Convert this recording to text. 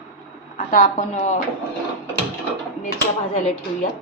आता आपण मिरच्या भाजायला ठेवूयात.